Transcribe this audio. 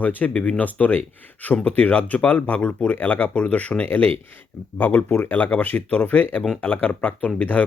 হয়েছে বিভিন্ন স্তরে। সম্প্রতি রাজ্যপাল ভাগলপুর এলাকা পরিদর্শনে এলে ভাগলপুর এলাকাবাসীর তরফে এবং এলাকার প্রাক্তন বিধায়ক।